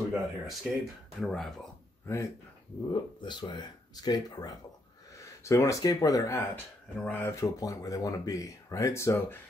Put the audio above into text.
We got here escape and arrival, right? Whoop, this way, escape, arrival. So they want to escape where they're at and arrive to a point where they want to be, right? So